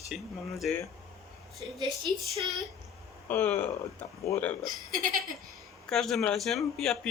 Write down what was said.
Mam nadzieję. 33. O, tam, whatever. W każdym razie ja piję.